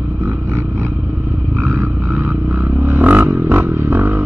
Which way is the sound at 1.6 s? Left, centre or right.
Right.